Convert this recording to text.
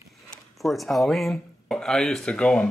For it's Halloween. I used to go and